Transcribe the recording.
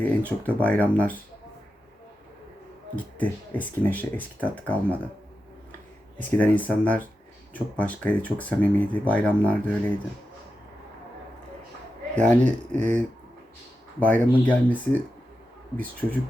En çok da bayramlar gitti. Eski neşe, eski tat kalmadı. Eskiden insanlar çok başkaydı, çok samimiydi. Bayramlar da öyleydi. Yani bayramın gelmesi biz çocuk.